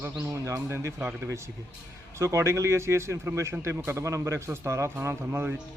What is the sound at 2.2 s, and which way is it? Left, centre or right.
A man's voice, right.